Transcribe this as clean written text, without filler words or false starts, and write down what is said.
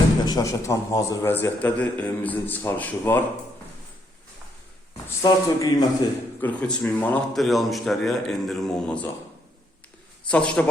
Yaşayışa tam hazır vəziyyətdədir. Evimizin çıxarışı var. Starter qiyməti 43 min manatdır. Real müştəriyə endirim olunacaq. Satışda.